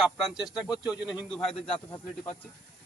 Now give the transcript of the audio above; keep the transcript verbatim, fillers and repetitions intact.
আপ্রাণ চেষ্টা করছে, ওই জন্য হিন্দু ভাইদের যাতে ফ্যাসিলিটি পাচ্ছে।